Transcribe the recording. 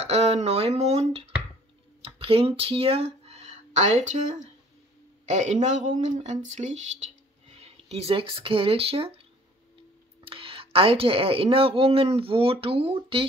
Neumond bringt hier alte Erinnerungen ans Licht, die 6 Kelche, alte Erinnerungen, wo du dich